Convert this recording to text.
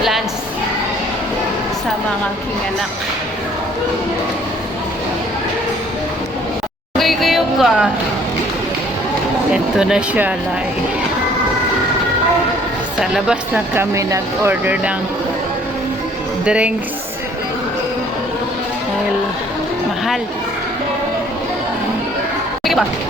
Lunch. Kasama ang aking anak. Kayo ka. Ito na siya, Lai. Sa labas na kami nag-order ng drinks. Dahil mahal. Ba?